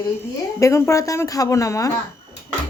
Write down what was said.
দিয়ে। বেগুন পোড়া তো আমি খাবো না মা। না।